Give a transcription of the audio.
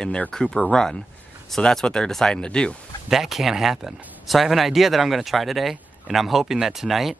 In their coop or run. So that's what they're deciding to do. That can't happen. So I have an idea that I'm going to try today, and I'm hoping that tonight